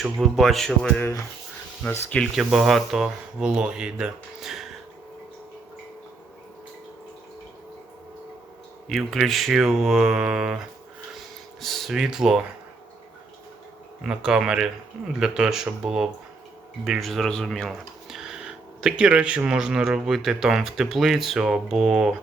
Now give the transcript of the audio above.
Щоб ви бачили, наскільки багато вологи йде. І включив світло на камері, ну, для того, щоб було більш зрозуміло. Такі речі можна робити там в теплицю або.